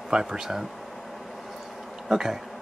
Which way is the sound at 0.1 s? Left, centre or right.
Centre.